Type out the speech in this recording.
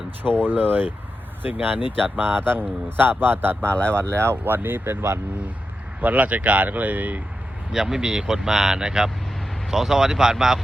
โชว์เลย ซึ่งงานนี้จัดมาตั้งทราบว่าตัดมาหลายวันแล้ว วันนี้เป็นวันราชการก็เลยยังไม่มีคนมานะครับ2-3 วันที่ผ่านมา